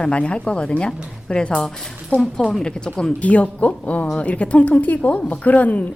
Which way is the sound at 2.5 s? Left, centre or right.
Centre.